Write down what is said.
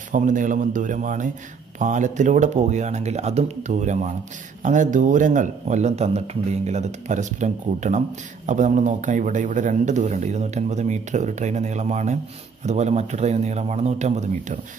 പ്ലാറ്റ്ഫോമിന് നീളവും ദൂരമാണ്, പാലത്തിലൂടെ പോവുകയാണെങ്കിൽ അതും ദൂരമാണ്. അങ്ങനെ ദൂരങ്ങൾ വല്ലതും തന്നിട്ടുണ്ടെങ്കിൽ അത് പരസ്പരം കൂട്ടണം. അപ്പോൾ നമ്മൾ നോക്കാം, ഇവിടെ രണ്ട് ദൂരമുണ്ട്. 250 മീറ്റർ ഒരു ട്രെയിനിന് നീളമാണ്, അതുപോലെ മറ്റു ട്രെയിനിന് നീളമാണ് 150 മീറ്റർ.